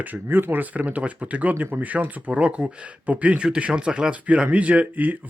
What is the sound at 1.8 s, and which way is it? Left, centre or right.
Speech, right.